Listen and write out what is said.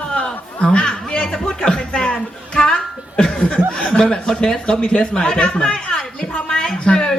เอา อ่ะมีอะไรจะพูดกับแฟนๆ คะ ไม่เขา test เขามี test ใหม่ เอา test ใหม่ นับให้อ่ะรีพอไหม ครับ หนึ่ง